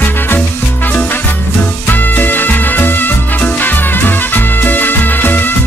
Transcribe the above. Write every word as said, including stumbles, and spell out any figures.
(no speech)